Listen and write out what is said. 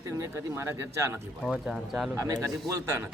મેં કદી મારા ઘેર ચા નથી પાડી. હો, ચાલુ. અમે કદી બોલતા નથી.